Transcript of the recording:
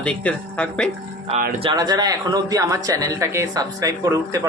দেখতে থাকবে। আর যারা যারা এখনও অবধি আমার চ্যানেলটাকে সাবস্ক্রাইব করে উঠতে পারো।